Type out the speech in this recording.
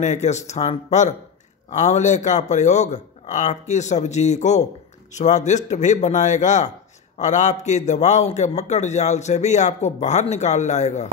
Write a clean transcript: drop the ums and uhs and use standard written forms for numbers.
के स्थान पर आंवले का प्रयोग आपकी सब्जी को स्वादिष्ट भी बनाएगा और आपकी दवाओं के मकड़ जाल से भी आपको बाहर निकाल लाएगा।